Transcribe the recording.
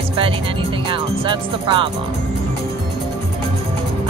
Betting anything else. That's the problem.